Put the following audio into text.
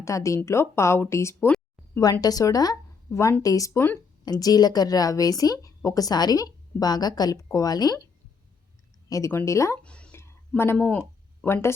దీంట్లో పావు tea spoon వంట soda, 1 tea spoon జీలకర్ర వేసి ఒకసారి బాగా కలుపుకోవాలి. ఇదిగోండి, ఇలా మనము వంట.